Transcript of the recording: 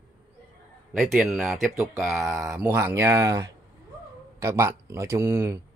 Lấy tiền tiếp tục mua hàng nha các bạn. Nói chung.